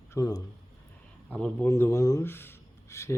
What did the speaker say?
শোনো, আমার বন্ধু মানুষ সে।